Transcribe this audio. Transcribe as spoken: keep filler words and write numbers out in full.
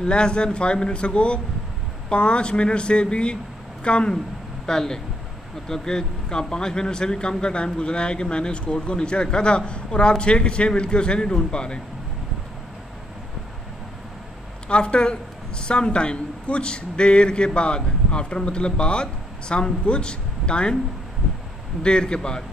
Less than five minutes ago, पाँच minute से भी कम पहले, मतलब कि पाँच मिनट से भी कम का टाइम गुजरा है कि मैंने उस कोट को नीचे रखा था और आप छः के छः मिलके उसे नहीं ढूंढ पा रहे। After some time, कुछ देर के बाद, आफ्टर मतलब बाद, सम कुछ, टाइम देर के बाद।